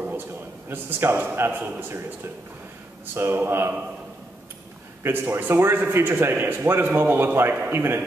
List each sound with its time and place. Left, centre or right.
0.7 s a man's voice: right
5.0 s a man's voice: right